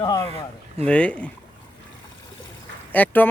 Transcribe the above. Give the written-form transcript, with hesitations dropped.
একটু।